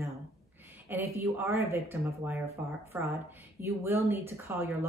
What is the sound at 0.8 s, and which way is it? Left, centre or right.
A woman's voice, centre.